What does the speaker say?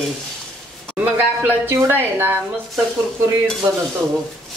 मग आपला चिवडा आहे ना मस्त कुरकुरीत बनवतो.